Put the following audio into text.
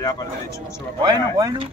Bueno, bueno.